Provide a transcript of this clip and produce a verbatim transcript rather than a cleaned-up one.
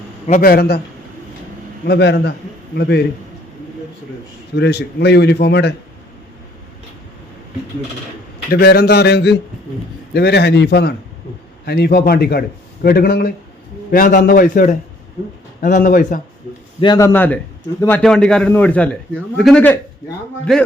നിങ്ങളെ പേരെന്താ? നിങ്ങളെ പേരെന്താ? നിങ്ങളെ പേര്? സുരേഷ്. നിങ്ങളെ യൂണിഫോം എവിടെ? എന്റെ പേരെന്താ അറിയാം നിങ്ങൾക്ക്? എന്റെ പേര് ഹനീഫ എന്നാണ്, ഹനീഫ പാണ്ടിക്കാട്. കേട്ടിക്കണ നിങ്ങൾ? ഇപ്പം ഞാൻ തന്ന പൈസ എവിടെ? ഞാൻ തന്ന പൈസ ഇത് ഞാൻ തന്നാലേ? ഇത് മറ്റേ വണ്ടിക്കാരുടെ നിന്ന് മേടിച്ചാലേ? നിക്ക് നിക്ക്. ഇത്.